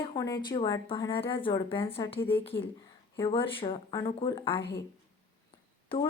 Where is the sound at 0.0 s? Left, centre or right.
Centre.